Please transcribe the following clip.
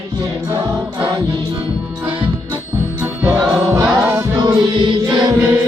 Kochani, do was tu idziemy.